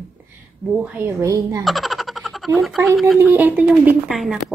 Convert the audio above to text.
Buhay Reyna. And finally, ito yung bintana ko.